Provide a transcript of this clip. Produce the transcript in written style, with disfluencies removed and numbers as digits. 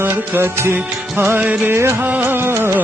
কাছে, হায় রে হায়।